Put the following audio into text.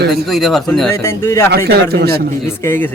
তাই তো এটা পারছেন না। তাই দুই আটকাইতে পারছেন না আর কি, বিসকাই গেছে।